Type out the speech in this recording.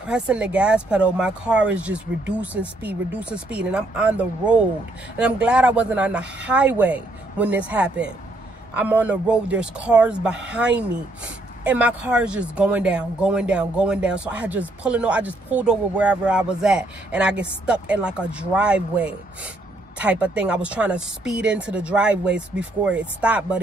Pressing the gas pedal, my car is just reducing speed, reducing speed, and I'm on the road. And I'm glad I wasn't on the highway when this happened. I'm on the road, there's cars behind me, and my car is just going down, going down, going down. So I just pulled over wherever I was at, and I get stuck in like a driveway type of thing. I was trying to speed into the driveways before it stopped, but